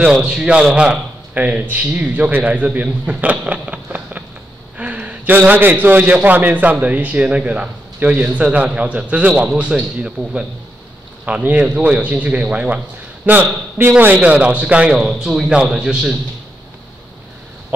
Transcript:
有需要的话，奇宇就可以来这边，就是它可以做一些画面上的一些那个啦，就颜色上的调整，这是网络摄影机的部分。好，你也如果有兴趣可以玩一玩。那另外一个老师刚刚有注意到的就是。